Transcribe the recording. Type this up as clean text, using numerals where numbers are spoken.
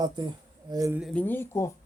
Лінійку.